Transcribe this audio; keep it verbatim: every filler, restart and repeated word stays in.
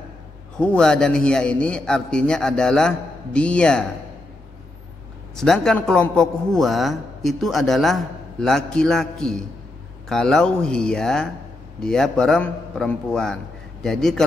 Huwa dan hiya ini artinya adalah dia. Sedangkan kelompok huwa itu adalah laki-laki. Kalau hiya dia perempuan. Jadi.